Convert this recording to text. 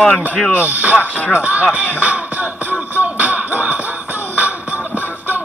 1 Kilo Foxtrot Foxtrot.